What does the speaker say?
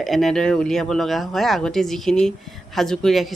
এনেদৰে উলিয়াব লগা হয়। আগতে যিখিনি সাজু কৰি ৰাখিছোঁ।